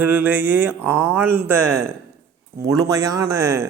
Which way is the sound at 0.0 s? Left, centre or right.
Centre.